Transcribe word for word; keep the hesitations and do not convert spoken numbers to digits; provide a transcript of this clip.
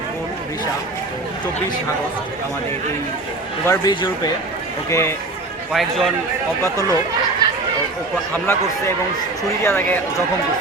বোন রিশা, চব্বিশ আগস্ট আমাদের এই ওভারব্রিজের উপরে ওকে কয়েকজন অজ্ঞাত লোক ওপর হামলা করছে এবং ছুরি দিয়ে তাকে জখম করছে।